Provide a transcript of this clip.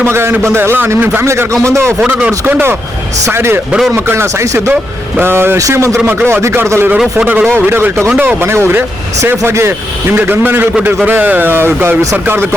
ಮಗ ಏನಕ್ಕೆ ಬಂದ? ಎಲ್ಲ ನಿಮ್ಮ ನಿಮ್ಮ ಫ್ಯಾಮಿಲಿ ಕರ್ಕೊಂಡ್ಬಂದು ಫೋಟೋಗಳು ಹೊಡ್ಸ್ಕೊಂಡು ಸಾರಿ ಬಡವ್ರ ಮಕ್ಕಳನ್ನ ಸಾಯಿಸಿದ್ದು. ಶ್ರೀಮಂತರ ಮಕ್ಕಳು, ಅಧಿಕಾರದಲ್ಲಿರೋರು ಫೋಟೋಗಳು, ವಿಡಿಯೋಗಳು ತಗೊಂಡು ಮನೆಗೆ ಹೋಗ್ರಿ ಸೇಫ್ ಆಗಿ. ನಿಮಗೆ ಗನ್ಮ್ಯಾನ್ಗಳು ಕೊಟ್ಟಿರ್ತಾರೆ ಸರ್ಕಾರದ.